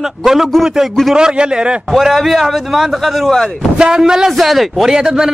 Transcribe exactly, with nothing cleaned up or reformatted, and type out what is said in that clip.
Gollo gubitay guduroor yalla ere. War Abiy Axmed maanta Qadar u aaday. Fahad ma la socday? Waryaa dad.